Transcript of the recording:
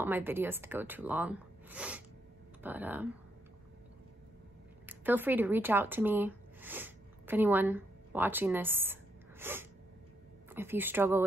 Want my videos to go too long, but feel free to reach out to me if anyone watching this, if you struggle.